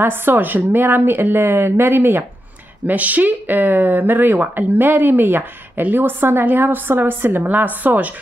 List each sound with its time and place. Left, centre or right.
0.0 s speech: right